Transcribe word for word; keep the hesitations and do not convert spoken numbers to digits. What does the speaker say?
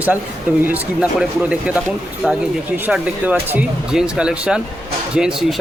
তো video skip না করে পুরো দেখতে থাকুন। তার আগে দেখি, শার্ট দেখতে পাচ্ছি, gents collection, gents.